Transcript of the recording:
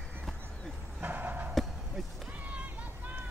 はい。